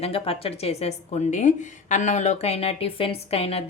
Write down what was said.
విధంగా పచ్చడి చేసేసుకోండి. అన్నంలోకైనా టిఫిన్స్కైనా.